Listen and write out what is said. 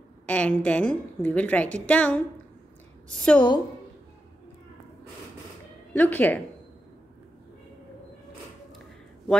and then we will write it down. So look here. What